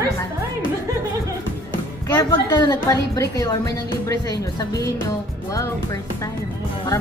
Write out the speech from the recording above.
First time. Kaya pag kayo nagpalibre kayo or may nanglibre sa inyo, sabihin nyo, "Wow, first time." Para